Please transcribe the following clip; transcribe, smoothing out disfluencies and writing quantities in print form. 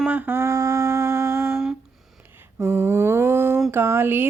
నమః. ఓం కాళీ.